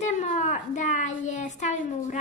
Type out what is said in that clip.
Idemo da je stavimo u.